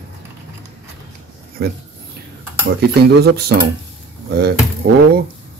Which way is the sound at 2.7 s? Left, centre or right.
Right.